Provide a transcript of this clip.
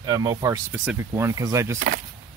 A Mopar specific one, because I just